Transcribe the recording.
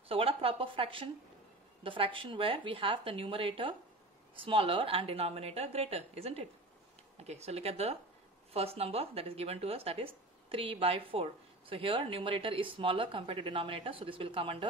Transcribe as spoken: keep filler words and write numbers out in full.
So what a proper fraction? The fraction where we have the numerator smaller and denominator greater, isn't it? Okay, so look at the first number that is given to us, that is three by four. So here numerator is smaller compared to denominator, so this will come under.